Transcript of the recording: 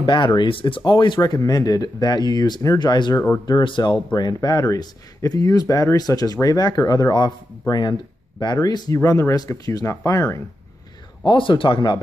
Batteries, it's always recommended that you use Energizer or Duracell brand batteries. If you use batteries such as Rayovac or other off-brand batteries, you run the risk of cues not firing. Also talking about